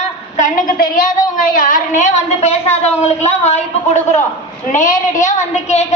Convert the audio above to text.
கண்ணுக்கு தெரியாதவங்க யாருன்னே வந்து பேசாதவங்களுக்குலாம் வாய்ப்பு கொடுக்குறோம். நேரடியா வந்து கேட்க.